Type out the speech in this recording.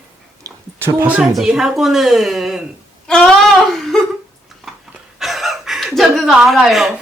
제가 봤습니다. 꼬라지 하고는 아! 저 그거 알아요.